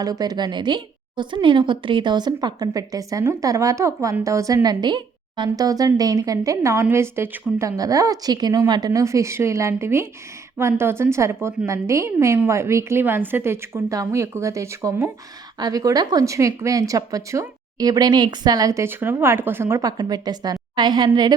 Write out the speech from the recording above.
పాలు పెరుగు అనేది కోసం నేను ఒక 3000 పక్కన పెట్టేశాను. తర్వాత ఒక 1000 అండి. 1000 దేనికంటే నాన్ వెజ్ తెచ్చుకుంటాం కదా, chicken, mutton, fish ఇలాంటివి 1000 సరిపోతుందండి. మేము వీక్లీ వన్సే తెచ్చుకుంటాము, ఎక్కువగా తెచ్చుకోము. అవి కూడా కొంచెం ఎక్కువే అని చెప్పొచ్చు. ఎప్పుడైనా ఎగ్స్ అలాగ తెచ్చుకున్నప్పుడు వాటి కోసం కూడా పక్కన పెట్టేస్తాను. 500.